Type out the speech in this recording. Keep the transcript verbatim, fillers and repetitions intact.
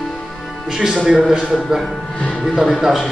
És visszatér a testedbe a vitalitás.